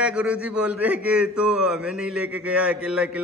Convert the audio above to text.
गुरुजी बोल रहे हैं कि तो हमें नहीं लेके गया, अकेला अकेला।